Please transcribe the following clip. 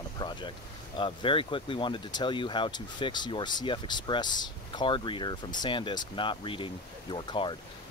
On a project. Very quickly wanted to tell you how to fix your CFexpress card reader from SanDisk not reading your card.